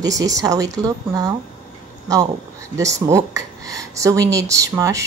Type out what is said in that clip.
This is how it look now. Oh, the smoke. So we need smash.